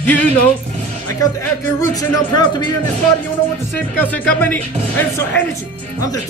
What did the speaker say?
You know, I got the African roots and I'm proud to be in this party. You know what to say because I got many and so energy. I'm the